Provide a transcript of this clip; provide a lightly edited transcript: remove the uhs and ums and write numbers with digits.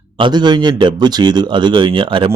അത് കഴിഞ്ഞ് ഡബ്ബ് ചെയ്ത് അത് കഴിഞ്ഞ് അര.